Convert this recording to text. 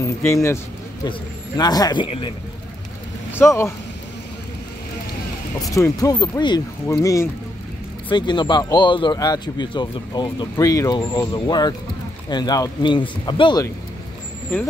Gameness is not having a limit. So, to improve the breed would mean thinking about other attributes of the breed or the work, and that means ability. In